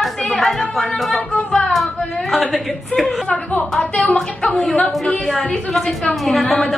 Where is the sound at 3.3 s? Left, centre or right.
Left.